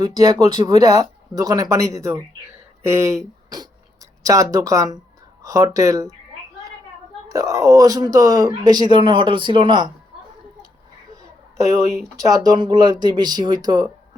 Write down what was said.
2 টাকা কলসি ভইরা দোকানে পানি দিত। এই চার দোকান, হোটেল। তো ওসম তো বেশি ধরনের হোটেল ছিল না, তাই ওই চার দোকানগুলোতেই বেশি হইতো।